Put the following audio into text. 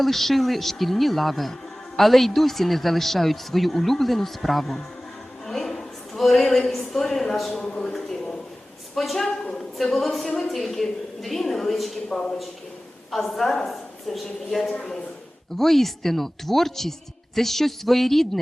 Залишили шкільні лави, але й досі не залишають свою улюблену справу. Ми створили історію нашого колективу. Спочатку це було всього тільки дві невеличкі папочки, а зараз це вже п'ять книг. Воістину, творчість – це щось своєрідне.